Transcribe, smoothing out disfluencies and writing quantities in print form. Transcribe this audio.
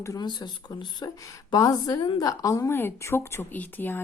Durumu söz konusu. Bazılarının da almaya çok çok ihtiyacı.